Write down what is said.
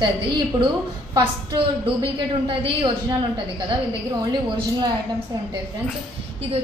ఇప్పుడు first duplicate ఉంటుంది, original ఉంటుంది కదా. వీళ్ళ దగ్గర only original items ఉంటాయి ఫ్రెండ్స్. ఇది.